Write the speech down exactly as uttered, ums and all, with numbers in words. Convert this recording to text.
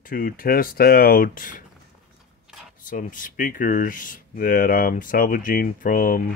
To test out some speakers that I'm salvaging from.